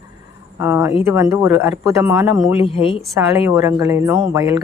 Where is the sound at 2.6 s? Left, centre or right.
Left.